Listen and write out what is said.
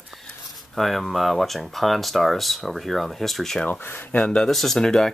I am watching Pawn Stars over here on the History Channel, and this is the new